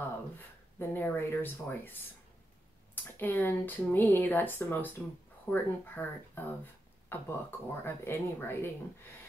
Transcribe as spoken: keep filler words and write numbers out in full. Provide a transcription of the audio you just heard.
Love the narrator's voice. And to me, that's the most important part of a book or of any writing.